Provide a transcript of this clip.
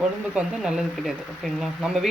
உடம்புக்கு வந்து நல்லது கிடையாது. ஓகேங்களா? நம்ம.